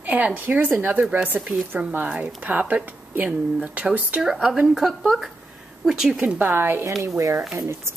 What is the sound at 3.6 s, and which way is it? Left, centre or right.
Speech, centre.